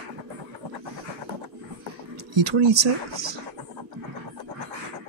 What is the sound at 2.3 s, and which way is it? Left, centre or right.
Speech, right.